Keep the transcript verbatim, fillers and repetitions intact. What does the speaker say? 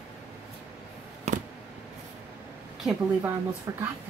Can't believe I almost forgot.